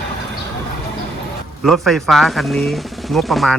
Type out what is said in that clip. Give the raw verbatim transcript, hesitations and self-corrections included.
รถไฟฟ้าคันนี้งบประมาณ